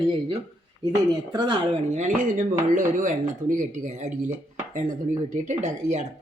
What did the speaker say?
കഴിഞ്ഞു. ഇതിനി എത്ര നാൾ വേണമെങ്കിൽ ഇതിന്റെ മുകളിൽ ഒരു എണ്ണത്തുണി കെട്ടി, അടിയിൽ എണ്ണത്തുണി കെട്ടിയിട്ട് ഈ അടപ്പ്.